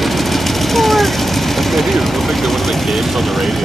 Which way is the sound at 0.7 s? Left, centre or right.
Centre.